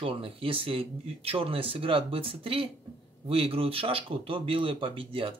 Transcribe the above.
Черных. Если черные сыграют bc3, выиграют шашку, то белые победят.